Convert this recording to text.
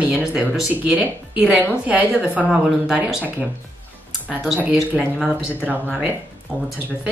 Millones de euros si quiere y renuncia a ello de forma voluntaria, o sea que para todos aquellos que le han llamado pesetero alguna vez o muchas veces.